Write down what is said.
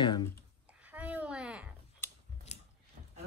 Thailand.